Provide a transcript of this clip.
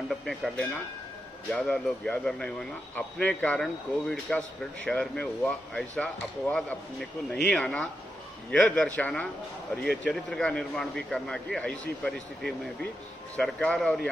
मंडप में कर लेना, ज़्यादा लोग गैदर नहीं होना, अपने कारण कोविड का स्प्रेड शहर में हुआ ऐसा अपवाद अपने को नहीं आना, यह दर्शाना और ये चरित्र का निर्माण भी करना कि ऐसी परिस्थिति में भी सरकार और।